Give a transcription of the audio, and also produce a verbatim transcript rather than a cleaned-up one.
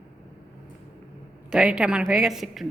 তো এটা আমার হয়ে গেছে, একটু।